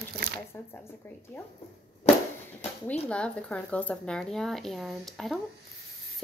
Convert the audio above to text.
25 cents. That was a great deal. We love the Chronicles of Narnia, and I don't